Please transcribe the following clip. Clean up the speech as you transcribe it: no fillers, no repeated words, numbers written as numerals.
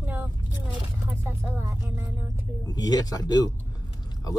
No, you like hot sauce a lot, and I know too. Yes, I do. I